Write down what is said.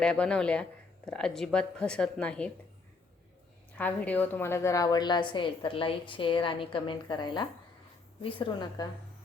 बनवल्या तर अजिबात फसत नाहीत. हा व्हिडिओ तुम्हाला जर आवडला असेल तर लाईक, शेअर आणि कमेंट करायला विसरू नका.